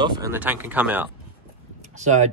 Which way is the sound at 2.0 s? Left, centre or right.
Right.